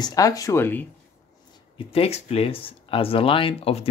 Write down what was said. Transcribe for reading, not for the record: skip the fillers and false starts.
Actually, it takes place as a line of.